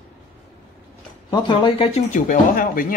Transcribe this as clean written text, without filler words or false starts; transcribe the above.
所以头来个酒酒表我听，